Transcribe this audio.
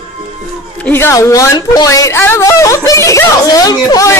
He got 1 point. Out of the whole thing, he got 1 point.